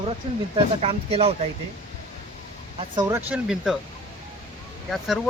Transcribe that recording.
संरक्षण भिंताचं काम केला होता इथे. हा संरक्षण भिंत या सर्व.